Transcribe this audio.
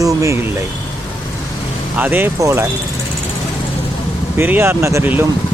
எதுவுமே இல்லை. அதே போல பெரியார் நகரிலும்.